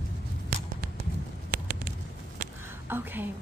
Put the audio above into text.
Okay.